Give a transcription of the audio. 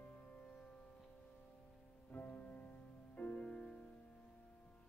(no speech)